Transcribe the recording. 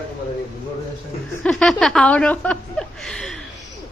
అవును.